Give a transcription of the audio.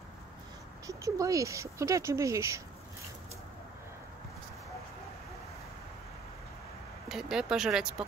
Что ты боишься? Куда ты бежишь? Дай пожрать спокойно.